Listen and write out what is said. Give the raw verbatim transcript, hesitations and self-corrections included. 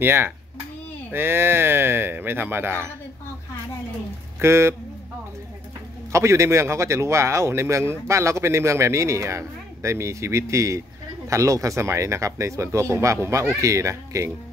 เนี่ย นี่ เอ๊ไม่ธรรมดา ก็เป็นพ่อค้าได้เลย คือเขาไปอยู่ในเมืองเขาก็จะรู้ว่าเอ้าในเมืองบ้านเราก็เป็นในเมืองแบบนี้นี่อ่ะได้มีชีวิตที่ทันโลกทันสมัยนะครับ ในส่วนตัวผมว่าผมว่าโอเคนะเก่ง